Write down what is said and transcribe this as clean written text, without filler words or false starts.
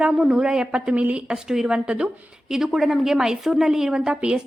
Gram 170 milli ಅಷ್ಟು ಇರುವಂಥದ್ದು. ಇದು ಕೂಡ ನಮಗೆ ಮೈಸೂರಿನಲ್ಲಿ ಇರುವಂಥ PS.